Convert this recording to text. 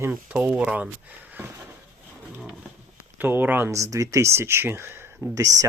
Touran. Touran з 2010.